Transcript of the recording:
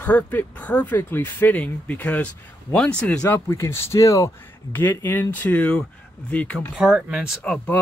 Perfectly fitting, because once it is up, we can still get into the compartments above.